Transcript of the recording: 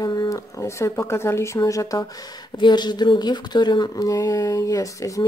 sobie pokazaliśmy, że to wiersz drugi, w którym jest.